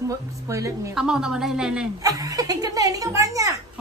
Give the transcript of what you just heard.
Spoiled milk. Tak mau, tak mau, lain, lain, lain. Kena ni kan banyak.